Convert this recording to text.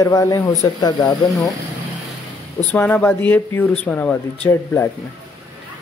करवा लें, हो सकता गाबन हो। उस्मानाबादी है, pure Osmanabadi, jet black में।